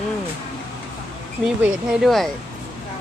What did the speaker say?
มีเวทให้ด้วย